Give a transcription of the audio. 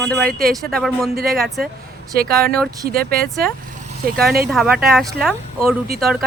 আমাদের বাড়িতে এসে তারপর মন্দিরে গেছে, সে কারণে ওর খিদে পেয়েছে, সে কারণে এই ধাবাটায় আসলাম। ও রুটি তরকারি।